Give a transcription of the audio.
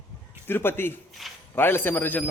Tirupati Rayalaseema రీజియన్లో.